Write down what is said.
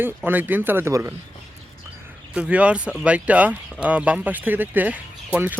অনেক দিন চালাতে পারবেন। তো ভিউয়ার্স, বাইকটা বাম পাশ থেকে দেখতে কন্ডিশন।